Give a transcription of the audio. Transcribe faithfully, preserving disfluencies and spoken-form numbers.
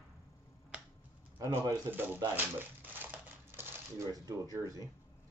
I don't know if I just said double diamond, but either way, it's a dual jersey.